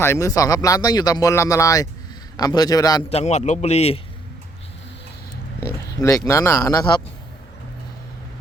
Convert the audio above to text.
ถมือสองครับร้านตั้งอยู่ตำบลลำนาลาย อำเภอชัยบาดาลจังหวัดลพบุรี เหล็กหนาๆนะครับ